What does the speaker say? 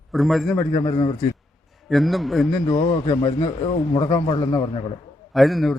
ഒരു മരുന്ന് മേടിക്കാൻ മരുന്ന് നിവൃത്തി. എന്നും എന്നും രോഗമൊക്കെ മരുന്ന് മുടക്കാൻ പാടില്ലെന്നാണ് പറഞ്ഞേക്കളെ. അതിന് നിവൃത്തി.